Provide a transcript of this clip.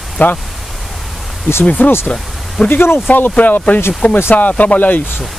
Tá? Isso me frustra. Por que que eu não falo pra ela pra gente começar a trabalhar isso?